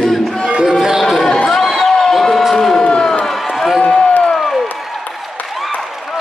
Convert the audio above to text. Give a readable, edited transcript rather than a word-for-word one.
The captains, number 2, Nick.